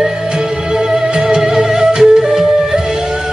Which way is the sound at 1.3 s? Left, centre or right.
Centre.